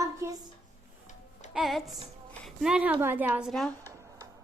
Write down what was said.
Herkes. Evet. Merhaba de Azra.